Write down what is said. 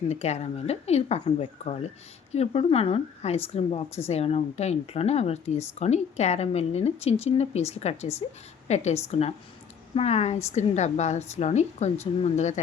Caramel ఇది పక్కన పెట్టుకోవాలి. ఇప్పుడు మనం ice cream boxes ఏమైనా ఉంటే ఇంట్లోనే అవి తీసుకొని క్యారమెల్ని చిన్న చిన్న పీసులు కట్ చేసి పెట్టేసుకున్నాం. మన ఐస్ క్రీమ్ డబ్బాస్లోని కొంచెం ముందుగా.